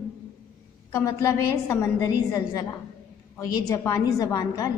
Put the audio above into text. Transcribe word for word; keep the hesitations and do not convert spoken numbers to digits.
का मतलब है समंदरी ज़लज़ला और ये जापानी ज़बान का।